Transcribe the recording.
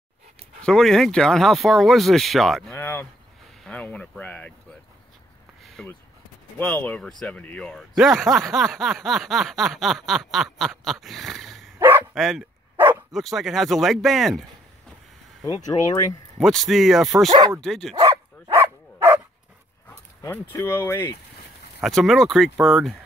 So what do you think, John? How far was this shot? Well, I don't want to brag, but it was well over 70 yards. And looks like it has a leg band. A little jewelry. What's the first four digits? First four. 1208. That's a Middle Creek bird.